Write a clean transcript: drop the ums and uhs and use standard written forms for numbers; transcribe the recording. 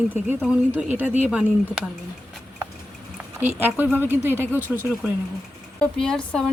থেকে, তখন কিন্তু এটা দিয়ে বানিয়ে নিতে পারবেন। এই একইভাবে কিন্তু এটাকেও ছোটো ছোটো করে নেব। পেঁয়াজ আবার।